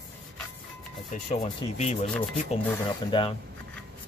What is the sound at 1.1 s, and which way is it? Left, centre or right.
Speech, left.